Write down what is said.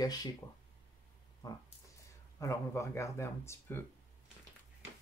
Gâché, quoi. Voilà. Alors, on va regarder un petit peu.